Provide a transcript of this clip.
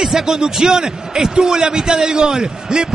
Esa conducción estuvo la mitad del gol. Le